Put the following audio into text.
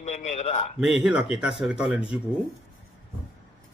မ့ၢ်မ့ၢ်သရၣ် မ့ၢ်ဟ့ၣ်လီၤက့ၤတၢ်ဆၢကတီၢ်လၢနစုပူၤ.